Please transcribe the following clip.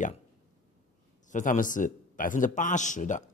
样，所以他们是80%的。